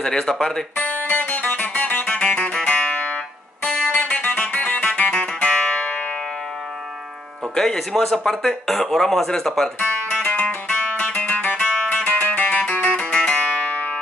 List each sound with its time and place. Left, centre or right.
0.0 s speech: centre
1.0 s music: left
2.0 s music: centre
5.1 s music: centre
7.5 s speech: centre
9.8 s music: left
13.7 s music: left